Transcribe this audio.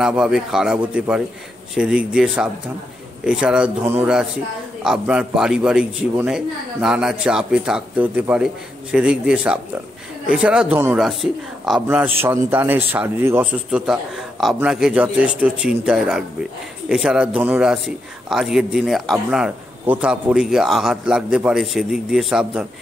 নানাভাবে খারাপ হতে পারে, সেদিক দিয়ে সাবধান। এছাড়া ধনুরাশি আপনার পারিবারিক জীবনে নানা চাপে থাকতে হতে পারে, সেদিক দিয়ে সাবধান। এছাড়া ধনুরাশি আপনার সন্তানের শারীরিক অসুস্থতা আপনাকে যথেষ্ট চিন্তায় রাখবে। এছাড়া ধনুরাশি আজকের দিনে আপনার কোথা পরীকে আঘাত লাগতে পারে, সেদিক দিয়ে সাবধান।